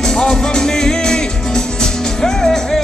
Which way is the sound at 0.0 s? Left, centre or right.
Centre.